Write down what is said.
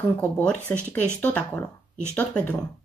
Când cobori, să știi că ești tot acolo, ești tot pe drum.